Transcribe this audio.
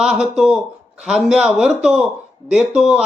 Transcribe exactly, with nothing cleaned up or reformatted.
पाहतो खांद्यावर तो देतो.